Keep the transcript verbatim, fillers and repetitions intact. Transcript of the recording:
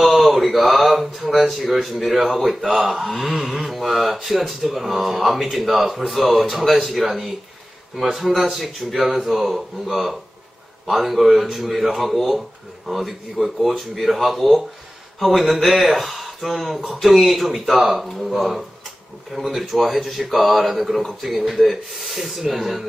우리가 창단식을 준비를 하고 있다. 음, 정말 시간 진짜 빠른 것 같아요. 어, 안 믿긴다. 벌써 아, 대박. 창단식이라니. 정말 창단식 준비하면서 뭔가 많은 걸 준비를 하고 네. 어, 느끼고 있고 준비를 하고 하고 있는데 하, 좀 걱정이 좀 있다. 뭔가 팬분들이 좋아해 주실까라는 그런 걱정이 있는데 실수는 하지 않는.